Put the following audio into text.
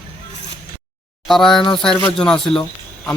তারা এন 4-5 জন আছিল।